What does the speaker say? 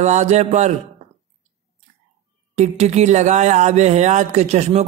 दरवाजे पर टिकटिकी लगाए आबे हयात के चश्मे।